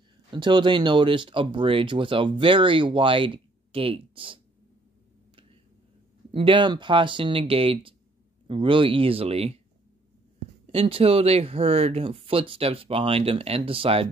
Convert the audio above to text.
Until they noticed a bridge with a very wide gate. Then passing the gate really easily, until they heard footsteps behind them and decided